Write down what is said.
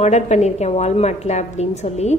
Order பண்ணியிருக்கேன் வால்மார்ட்டில் அப்படின்னு சொல்லி.